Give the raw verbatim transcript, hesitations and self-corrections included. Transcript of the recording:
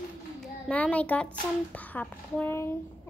Mom, I got some popcorn.